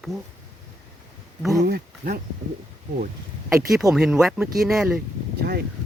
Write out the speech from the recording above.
โบ นั่งโอ้โห ไอ้ที่ผมเห็นแวบเมื่อกี้แน่เลย ใช่